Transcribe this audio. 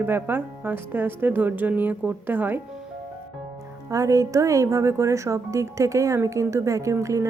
ব্যাপার, আস্তে আস্তে ধৈর্য নিয়ে করতে হয়। আর এই তো এইভাবে করে সব দিক থেকেই আমি কিন্তু ভ্যাকিউম ক্লিনার।